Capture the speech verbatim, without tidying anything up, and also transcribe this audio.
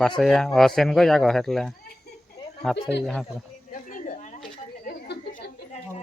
પાસે હસીન ગયો જાગો એટલે હાથ થઈ ગયા.